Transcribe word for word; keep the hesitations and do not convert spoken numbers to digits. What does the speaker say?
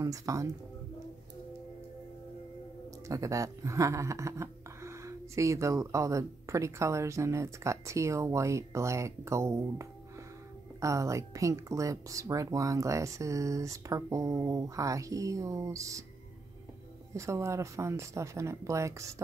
One's fun. Look at that. See the all the pretty colors in it. It's got teal, white, black, gold, uh, like pink lips, red wine glasses, purple high heels. There's a lot of fun stuff in it. Black stuff.